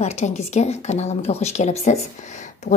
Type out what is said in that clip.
Barchangizga kanalimga xush kelibsiz. Bugun.